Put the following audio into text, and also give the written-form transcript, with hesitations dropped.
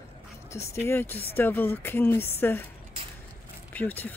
Just here, just overlooking this beautiful.